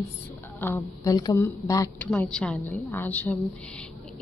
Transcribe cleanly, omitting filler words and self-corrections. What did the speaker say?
Welcome back to my channel. आज हम